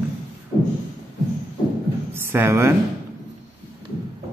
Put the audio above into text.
7.